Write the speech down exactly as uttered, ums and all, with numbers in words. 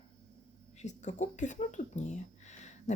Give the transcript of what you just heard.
Шістка кубків, ну тут ні. Не.